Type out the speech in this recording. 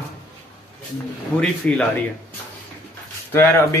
बुरी फील आ रही है। तो यार अभी।